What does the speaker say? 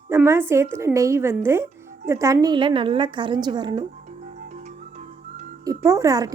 நம்ம சேர்த்துன நெய் வந்து இந்த தண்ணியில் நல்லா கரைஞ்சி வரணும். இப்போது ஒரு அரை.